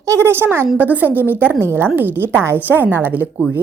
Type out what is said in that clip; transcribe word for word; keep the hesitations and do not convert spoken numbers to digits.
ഏകദേശം അൻപത് സെന്റിമീറ്റർ നീളം, വീതി, താഴ്ച എന്ന അളവിൽ കുഴി.